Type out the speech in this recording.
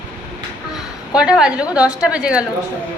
কটা বাজলো গো? 10টা বেজে গেল।